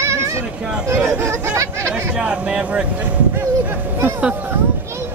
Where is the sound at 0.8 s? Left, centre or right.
Right.